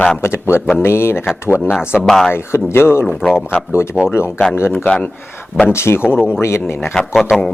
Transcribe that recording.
รามก็จะเปิดวันนี้นะครับทวนหน้าสบายขึ้นเยอะลุงพร้อมครับโดยเฉพาะเรื่องของการเงินการบัญชีของโรงเรียนเนี่ยนะครับก็ต้อง